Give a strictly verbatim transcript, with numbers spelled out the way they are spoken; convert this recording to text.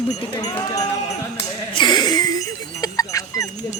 ಬಿಟ್ಟಿತ್ತು.